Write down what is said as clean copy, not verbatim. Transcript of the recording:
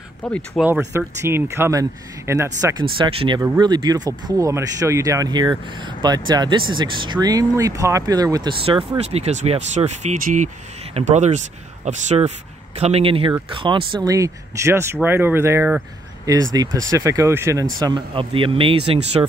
Probably 12 or 13 coming in that second section. You have a really beautiful pool I'm going to show you down here. But this is extremely popular with the surfers because we have Surf Fiji and Brothers of Surf coming in here constantly. Just right over there is the Pacific Ocean and some of the amazing surf.